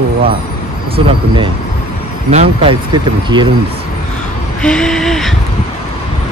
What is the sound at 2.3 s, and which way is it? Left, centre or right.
Speech, centre.